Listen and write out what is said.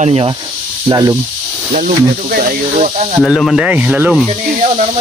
Ano nyo ah? Lalom. Lalom ito kayo. Lalom man day, lalom.